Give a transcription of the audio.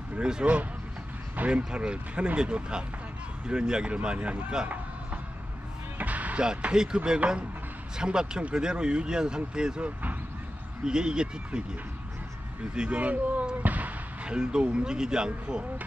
그래서 왼팔을 펴는 게 좋다, 이런 이야기를 많이 하니까. 자, 테이크백은 삼각형 그대로 유지한 상태에서 이게 테이크백이에요. 그래서 이거는 발도 움직이지 않고.